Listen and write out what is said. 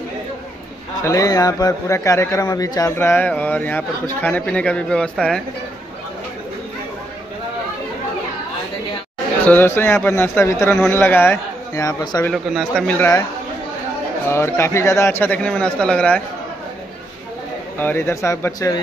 चलिए, यहाँ पर पूरा कार्यक्रम अभी चल रहा है और यहाँ पर कुछ खाने पीने का भी व्यवस्था है। तो दोस्तों यहाँ पर नाश्ता वितरण होने लगा है। यहाँ पर सभी लोग को नाश्ता मिल रहा है और काफ़ी ज़्यादा अच्छा देखने में नाश्ता लग रहा है। और इधर सब बच्चे।